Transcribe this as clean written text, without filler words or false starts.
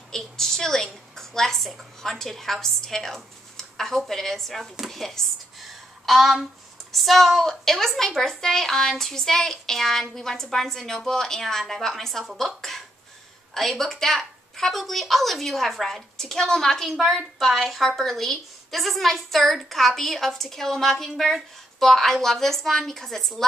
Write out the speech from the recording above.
A chilling classic haunted house tale. I hope it is, or I'll be pissed. So it was my birthday on Tuesday, and we went to Barnes & Noble, and I bought myself a book. A book that probably all of you have read, To Kill a Mockingbird by Harper Lee. This is my third copy of To Kill a Mockingbird, but I love this one because it's